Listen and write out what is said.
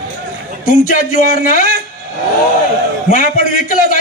तुमच्या जीवावर ना? मग आपण विकलं.